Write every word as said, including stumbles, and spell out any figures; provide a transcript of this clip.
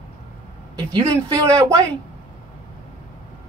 If you didn't feel that way,